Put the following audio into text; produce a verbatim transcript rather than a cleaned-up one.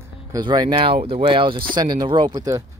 'Cause right now, the way I was just sending the rope with the